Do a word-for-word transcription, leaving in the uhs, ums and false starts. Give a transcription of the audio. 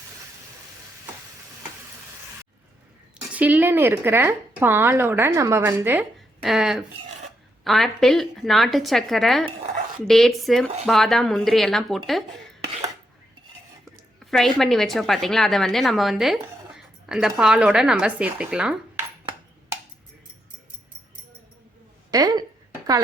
சில்லுன்னு இருக்கிற பாலோட நம்ம வந்து ஆப்பிள், நாட்டு சர்க்கரை, டேட்ஸு, பாதாம், முந்திரி எல்லாம் போட்டு ஃப்ரை பண்ணி வச்சோம் பார்த்தீங்களா, அதை வந்து நம்ம வந்து அந்த பாலோட நம்ம சேர்த்துக்கலாம். கல.